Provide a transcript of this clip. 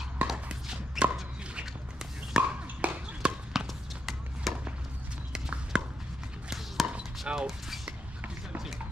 Out. 2-7-2.